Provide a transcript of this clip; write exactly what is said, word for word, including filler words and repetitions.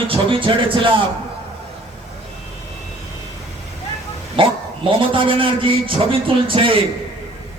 ছবি ছেড়েছিলাম, মমতা ব্যানার্জি ছবি তুলছে।